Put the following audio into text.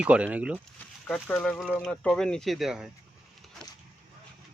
কি করেন এগুলো? কাঠকয়লাগুলো আপনার টবের নিচেই দেওয়া হয়।